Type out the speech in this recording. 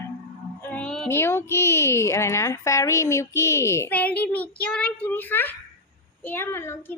Milky อะไรนะ Fairy Milky Fairy Milky น่ากินไหมคะเดี๋ยวมันลองกิน。